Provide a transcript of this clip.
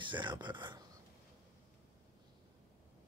Serbe.